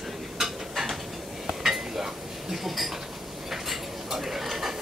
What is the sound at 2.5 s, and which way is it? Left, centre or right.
Cutlery, centre.